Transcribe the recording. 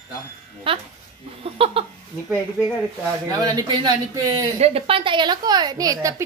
Ha? Nipis, nipis kan dekat. Nah, nipis lah, nipis. Depan tak payahlah kot. Ni tepi.